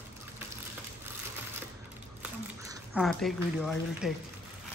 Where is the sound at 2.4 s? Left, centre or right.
Centre.